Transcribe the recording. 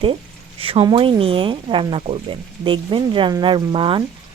সময় নিয়ে রান্না করবেন, দেখবেন রান্নার মান।